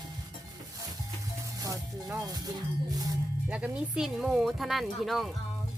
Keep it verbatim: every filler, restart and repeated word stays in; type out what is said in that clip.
พอซื้อน้องกิน แล้วก็มีสิ้นหมูเท่านั้นพี่น้อง